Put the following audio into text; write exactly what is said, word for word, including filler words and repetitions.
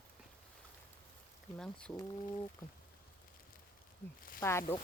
กำลังสุก ปลาดก